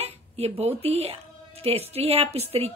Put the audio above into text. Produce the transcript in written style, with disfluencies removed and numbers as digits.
ये बहुत ही टेस्टी है। आप इस तरीके।